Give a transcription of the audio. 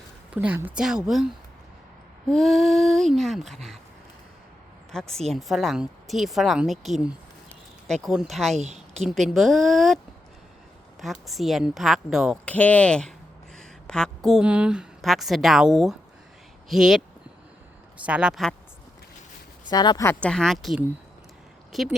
พุ้นน่ะหมู่เจ้าเบิ่ง เฮ้ย งามขนาด ผักเสี้ยนฝรั่งที่ฝรั่งไม่กิน แต่คนไทยกินเป็นเบิด ผักเสี้ยน ผักดอกแค ผักกุ่ม ผักสะเดา เห็ด สารพัด สารพัดจะหากิน คลิปนี้